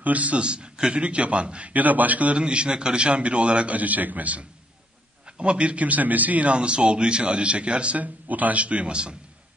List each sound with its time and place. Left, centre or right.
0.0 s a man's voice: right
1.7 s a man's voice: right
2.3 s a man's voice: right
3.7 s a man's voice: right
5.2 s a man's voice: right
6.5 s a man's voice: right